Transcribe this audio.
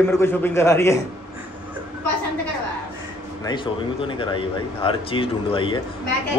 मेरे को शॉपिंग करा रही है, पसंद करवाया। नहीं शॉपिंग भी तो नहीं कराई है भाई, हर चीज़ ढूंढवाई है।